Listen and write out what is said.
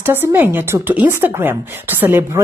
Semenya took to Instagram to celebrate.